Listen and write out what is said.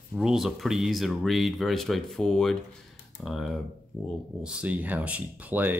Rules are pretty easy to read, very straightforward. We'll see how she plays.